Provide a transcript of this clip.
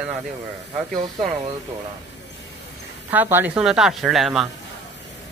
那地方，他叫我送了，我就走了。他把你送到大池来了吗？